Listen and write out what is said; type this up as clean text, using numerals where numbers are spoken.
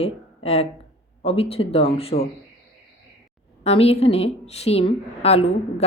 এক অবিচ্ছেদ্য অংশ। আমি এখানে শিম, আলু,